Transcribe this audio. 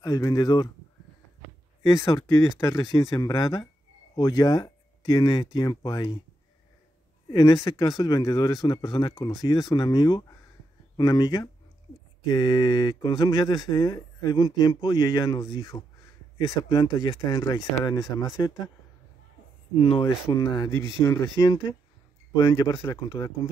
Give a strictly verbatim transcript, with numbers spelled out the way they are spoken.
Al vendedor, ¿esa orquídea está recién sembrada o ya tiene tiempo ahí? En este caso el vendedor es una persona conocida, es un amigo, una amiga que conocemos ya desde algún tiempo, y ella nos dijo: esa planta ya está enraizada en esa maceta, no es una división reciente, pueden llevársela con toda confianza.